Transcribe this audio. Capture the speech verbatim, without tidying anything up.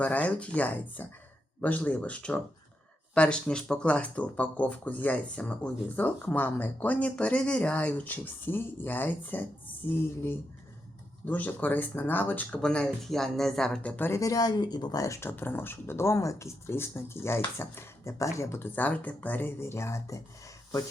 Збирають яйця. Важливо, що перш ніж покласти упаковку з яйцями у візок, мама і коні перевіряють, чи всі яйця цілі. Дуже корисна навичка, бо навіть я не завжди перевіряю і буває, що приношу додому якісь тріснуті яйця. Тепер я буду завжди перевіряти. Потім.